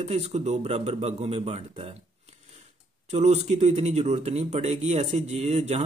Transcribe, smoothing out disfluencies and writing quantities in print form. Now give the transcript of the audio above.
तो इसको दो बराबर भागों में बांटता है। चलो उसकी तो इतनी जरूरत नहीं पड़ेगी। ऐसे जहां।